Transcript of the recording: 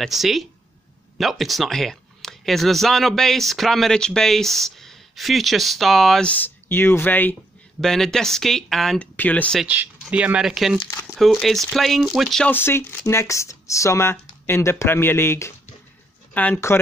Let's see. No, it's not here. Here's Lozano base, Kramaric base, Future Stars, Juve, Bernardeschi and Pulisic, the American, who is playing with Chelsea next summer in the Premier League. And